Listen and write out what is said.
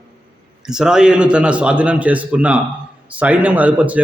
ఇశ్రాయేలు తన స్వాధీనం చేసుకున్న సైన్యం అధిపతి.